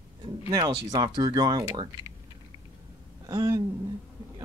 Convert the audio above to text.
Now she's off to go and work. And